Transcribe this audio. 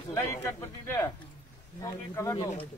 ꯂꯩ ꯀꯠꯄꯗꯤꯅꯦ, ꯁꯣꯝꯒꯤ ꯀꯠꯍꯜꯂꯣ꯫